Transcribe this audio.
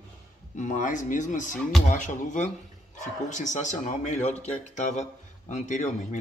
Mas mesmo assim eu acho a luva ficou sensacional, melhor do que a que estava anteriormente.